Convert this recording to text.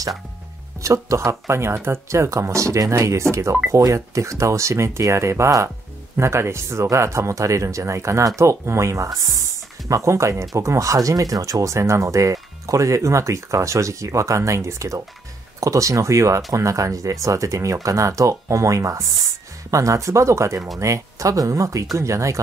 た。ちょっと葉っぱに当たっちゃうかもしれないですけど、こうやって蓋を閉めてやれば、中で湿度が保たれるんじゃないかなと思います。まあ今回ね、僕も初めての挑戦なので、これでうまくいくかは正直わかんないんですけど、今年の冬はこんな感じで育ててみようかなと思います。まあ夏場とかでもね、多分うまくいくんじゃないか。